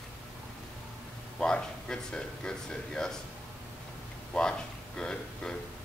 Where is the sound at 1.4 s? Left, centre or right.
Centre.